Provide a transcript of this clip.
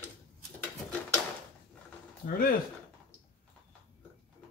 There it is.